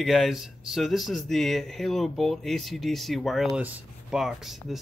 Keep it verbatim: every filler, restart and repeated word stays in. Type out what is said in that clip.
Hey guys, so this is the HaloBolt A C D C wireless box. This